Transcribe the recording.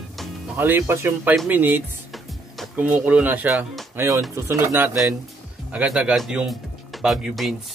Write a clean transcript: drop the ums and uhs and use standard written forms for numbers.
Makalipas yung 5 minutes at kumukulo na siya. Ngayon, susunod natin agad-agad yung Baguio beans.